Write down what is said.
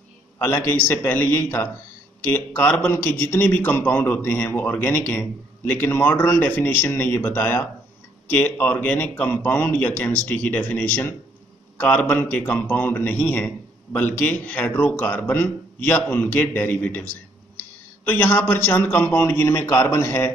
हालांकि इससे पहले यही था कि कार्बन के जितने भी कंपाउंड होते हैं वो ऑर्गेनिक हैं, लेकिन मॉडर्न डेफिनेशन ने ये बताया कि ऑर्गेनिक कंपाउंड या केमिस्ट्री की डेफिनेशन कार्बन के कंपाउंड नहीं है, बल्कि हाइड्रोकार्बन या उनके डेरिवेटिव्स हैं। तो यहाँ पर चंद कंपाउंड जिनमें कार्बन है।